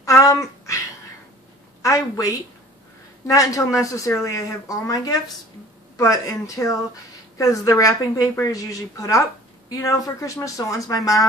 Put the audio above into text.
I wait. Not until necessarily I have all my gifts, but until, because the wrapping paper is usually put up, you know, for Christmas. So once my mom